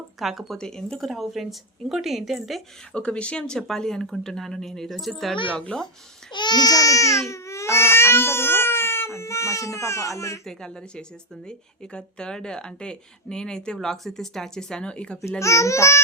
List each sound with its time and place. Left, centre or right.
0.2 s a woman's voice: centre
0.6 s speech: centre
1.0 s a woman's voice: centre
2.9 s a woman's voice: left; by 5.3 s centre
5.3 s speech: centre
6.9 s speech: left
10.4 s speech: centre
15.4 s speech: left